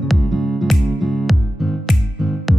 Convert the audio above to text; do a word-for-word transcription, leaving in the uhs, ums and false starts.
(no speech)